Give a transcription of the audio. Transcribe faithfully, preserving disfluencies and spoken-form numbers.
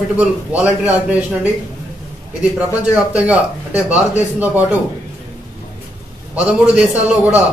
Profitable voluntary organisation అండి. ఇది ప్రపంచవ్యాప్తంగా, అంటే భారతదేశంతో పాటు పదమూడు దేశాల్లో కూడా.